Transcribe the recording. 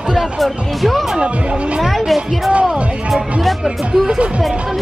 Porque yo en lo personal prefiero estructura porque tú ves el perrito.